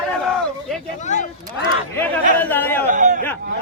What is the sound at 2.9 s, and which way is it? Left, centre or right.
Speech, right.